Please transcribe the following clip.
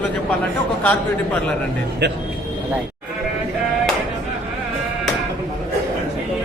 చెప్పాలంటే ఒక car beauty parlour అండి.